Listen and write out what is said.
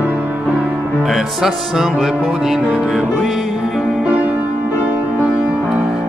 Et s'assemble pour dîner de lui.